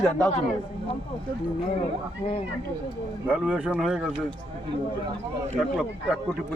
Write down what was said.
Valuation হয়ে গেছে 1 কোটি।